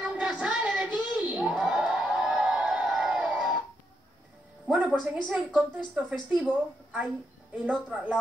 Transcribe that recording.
Nunca sale de ti. Bueno, pues en ese contexto festivo hay la